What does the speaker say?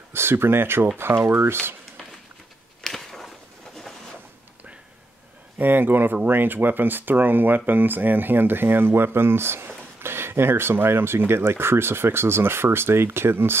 Supernatural powers. And going over range weapons, thrown weapons, and hand-to-hand weapons. And here's some items you can get, like crucifixes and a first aid kit and